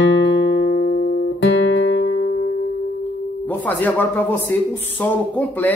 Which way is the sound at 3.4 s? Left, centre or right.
Centre.